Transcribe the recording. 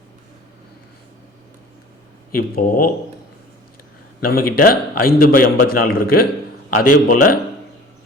இப்போது நம்மக்கிட்ட 5/54 இருக்குது. அதே போல்.